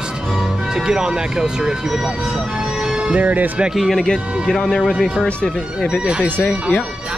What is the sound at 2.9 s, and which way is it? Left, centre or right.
Music, right.